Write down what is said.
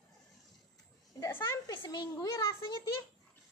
Dak sampe seminggu ya rasanya, Ti.